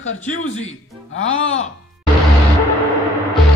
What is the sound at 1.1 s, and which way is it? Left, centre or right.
Speech, left.